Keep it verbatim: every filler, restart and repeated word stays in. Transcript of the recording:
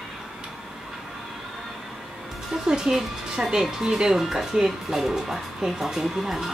ก็คือที่ stage ที่เดิมกับที่เราดูปะเพลงสองเพลงที่ผ่านมา